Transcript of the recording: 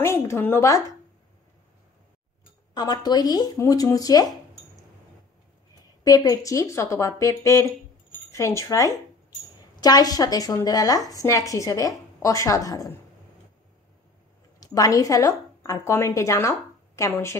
অনেক ধন্যবাদ। আমার তৈরি মুচমুচে পেঁপের চিপস অথবা পেঁপের ফ্রেঞ্চ ফ্রাই চায়ের সাথে সন্ধেবেলা স্ন্যাক্স হিসেবে অসাধারণ। বানিয়ে ফেলো আর কমেন্টে জানাও কেমন।